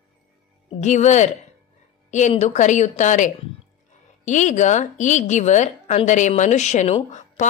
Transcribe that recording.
ಗಿವರ್ ಎಂದು ಕರೆಯುತ್ತಾರೆ. ಈಗ ಈ ಗಿವರ್ ಅಂದರೆ ಮನುಷ್ಯನು.